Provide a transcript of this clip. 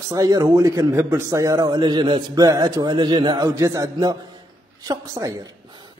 صغير هو اللي كان مهبل السيارة، وعلى جالها تباعت وعلى جالها عاود جات عندنا. شق صغير.